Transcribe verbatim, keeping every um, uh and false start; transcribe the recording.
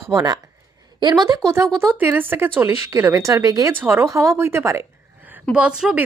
সম্ভাবনা। এর মধ্যে কোথাও কোথাও তিরিশ থেকে চল্লিশ কিলোমিটার বেগে ঝড়ো হাওয়া বইতে পারে। বজ্র।